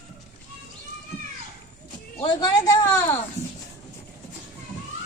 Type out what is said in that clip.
ওই ঘরে দেখো।